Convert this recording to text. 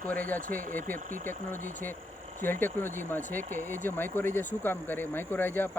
Mycorrhiza છે, FFT technology છે, jail ટેકનોલોજીમાં છે કે એ જે માઇકોરાઇઝા શું કામ કરે? માઇકોરાઇઝા.